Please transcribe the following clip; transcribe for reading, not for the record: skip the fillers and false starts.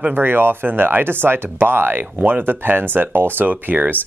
Very often that I decide to buy one of the pens that also appears.